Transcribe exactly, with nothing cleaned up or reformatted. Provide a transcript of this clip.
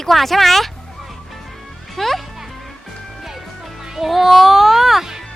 กว่าใช่ไหม หึ โอ้โห